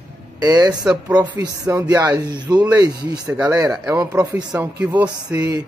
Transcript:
Essa profissão de azulejista, galera, é uma profissão que você